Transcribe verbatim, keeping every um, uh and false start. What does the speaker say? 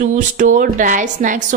To store dry snacks.